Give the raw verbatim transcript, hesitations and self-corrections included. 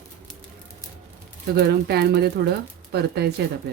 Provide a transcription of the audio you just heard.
तर गरम पॅनमध्ये थोडं परतायचे आहेत आपल्याला.